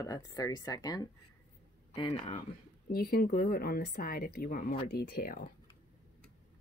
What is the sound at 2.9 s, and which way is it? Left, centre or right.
A woman's voice, left.